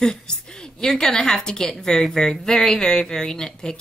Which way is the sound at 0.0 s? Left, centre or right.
Centre.